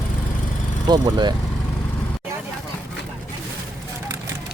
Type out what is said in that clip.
ท่วมหมดเลย